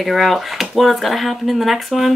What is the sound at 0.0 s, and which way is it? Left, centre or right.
Speech, centre.